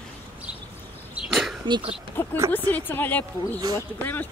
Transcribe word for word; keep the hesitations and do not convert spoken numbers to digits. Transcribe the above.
Niko. Kako je gusjenicama lijepo u životu. Gledaj.